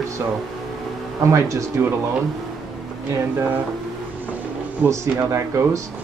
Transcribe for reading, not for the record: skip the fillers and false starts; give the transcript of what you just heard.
So I might just do it alone, and we'll see how that goes.